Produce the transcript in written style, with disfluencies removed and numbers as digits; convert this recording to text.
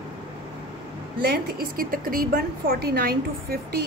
Length इसकी तकरीबन 49 to 50।